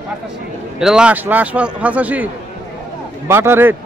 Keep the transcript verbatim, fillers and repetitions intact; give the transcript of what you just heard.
এটা last last পঁচাশি বাটা rate.